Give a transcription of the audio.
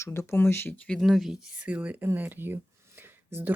Допоможіть, відновіть сили, енергію, здоров'я.